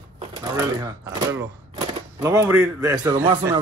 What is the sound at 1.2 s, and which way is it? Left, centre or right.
Speech, centre.